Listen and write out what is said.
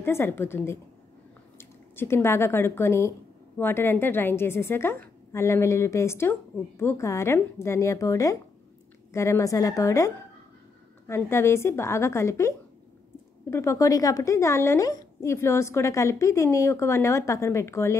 అయితే సరిపోతుంది. చికెన్ బాగా కడుక్కొని వాటర్ అంతా డ్రైన్ చేసేసాక అల్లం వెల్లుల్లి పేస్టు, ఉప్పు, కారం, ధనియా పౌడర్, గరం మసాలా పౌడర్ అంతా వేసి బాగా కలిపి, ఇప్పుడు పకోడీ కాబట్టి దానిలోనే ఈ ఫ్లోర్స్ కూడా కలిపి దీన్ని ఒక 1 అవర్ పక్కన పెట్టుకోవాలి.